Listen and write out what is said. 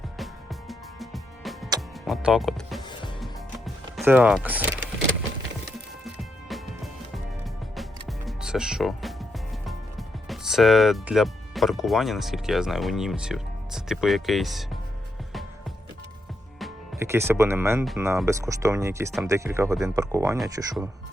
Отак от. Так. Це що? Це для паркування, наскільки я знаю, у німців. Це типу якийсь абонемент на безкоштовні якісь там декілька годин паркування, чи що.